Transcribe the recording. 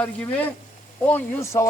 Gibi 10 yıl savaş.